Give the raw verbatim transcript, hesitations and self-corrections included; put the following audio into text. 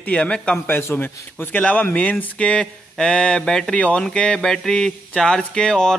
है हमें कम पैसों में। उसके अलावा मेंस के, बैटरी ऑन के, बैटरी चार्ज के और।